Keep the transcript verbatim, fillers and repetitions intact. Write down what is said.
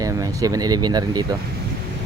May seven eleven na rin dito.